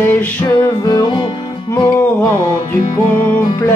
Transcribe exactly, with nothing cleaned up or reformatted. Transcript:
Cheveux roux m'ont rendu complet.